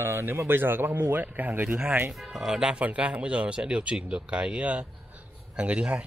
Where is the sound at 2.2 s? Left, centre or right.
Centre.